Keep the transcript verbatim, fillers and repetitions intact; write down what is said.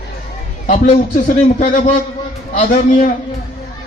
आपले उच्चस्तरीय मुख्याध्यापक आदरणीय.